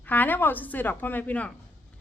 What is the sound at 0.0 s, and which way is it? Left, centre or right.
A woman's voice, left.